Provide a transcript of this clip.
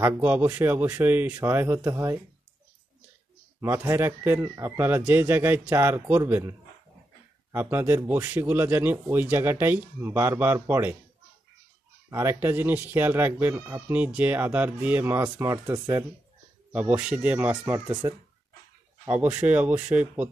ভাগ্য অবশ্যই অবশ্যই সহায় হতে হয়। মাথায় রাখবেন, আপনারা যে জায়গায় চার করবেন আপনাদের বড়শিগুলো জানি ওই জায়গাটাই বারবার পড়ে। আর একটা জিনিস খেয়াল রাখবেন, আপনি যে আদার দিয়ে মাছ মারতেছেন বা বড়শি দিয়ে মাছ মারতেছেন, অবশ্যই অবশ্যই।